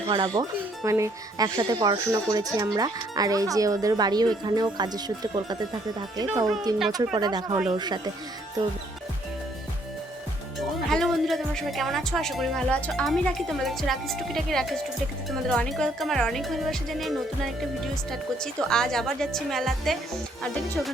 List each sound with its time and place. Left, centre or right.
0.1 s speech: centre
7.2 s speech: centre
10.8 s speech: centre